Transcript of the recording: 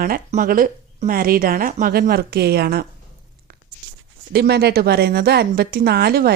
മകള് മാരീഡാണ്, മകൻ വർക്ക് ചെയ്യുകയാണ്. ഡിമാൻഡായിട്ട് പറയുന്നത് 54.